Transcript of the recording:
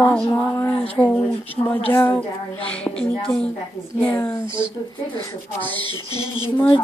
Lines or smudge out anything. Now smudge.